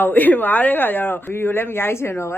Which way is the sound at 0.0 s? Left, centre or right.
Left.